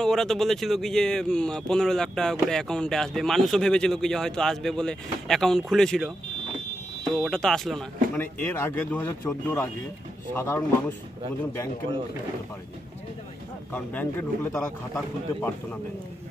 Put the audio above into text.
ওরা তো বলেছিল কি যে 15 লাখ টাকা করে অ্যাকাউন্টে আসবে, মানুষও ভেবেছিল কি যে হয়তো আসবে বলে অ্যাকাউন্ট খুলেছিল, তো ওটা তো আসলো না। মানে এর আগে 2014-র আগে সাধারণ মানুষ কোনোদিন ব্যাংকের মুখে ঢুকতে পারেনি, কারণ ব্যাংকে ঢুকলে তারা খাতা খুলতে পারতো না ব্যাংকে।